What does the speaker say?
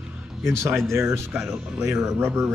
Inside there, it's got a layer of rubber.